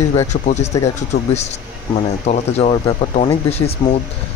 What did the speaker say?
বা 125 থেকে 124 মানে তলাতে যাওয়ার ব্যাপারটা অনেক বেশি স্মুথ।